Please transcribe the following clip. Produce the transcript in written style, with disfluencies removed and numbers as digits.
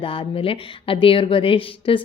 ಅದಾದಮೇಲೆ ಆ ದೇವ್ರಿಗೂ ಅದೆಷ್ಟು.